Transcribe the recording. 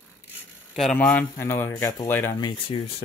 Got them on. I know I got the light on me too, so.